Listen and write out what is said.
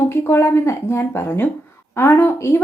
നോക്കിക്കോളാമെന്ന് ഞാൻ പറഞ്ഞു. ആണോ? ഈ